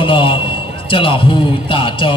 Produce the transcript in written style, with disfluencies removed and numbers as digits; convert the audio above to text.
No coj los hu tam rau.